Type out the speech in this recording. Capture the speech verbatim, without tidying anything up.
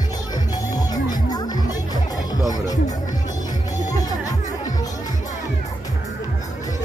Dobre.